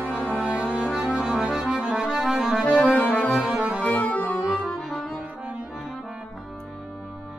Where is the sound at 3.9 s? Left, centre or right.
Left.